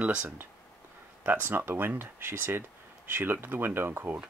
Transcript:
Listened. "That's not the wind," she said. She looked at the window and called.